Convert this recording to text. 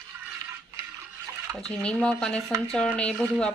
પછી નિમક અને સંચળ ને એ બધું.